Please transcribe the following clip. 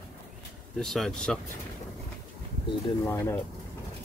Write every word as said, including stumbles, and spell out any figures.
This side sucked because it didn't line up.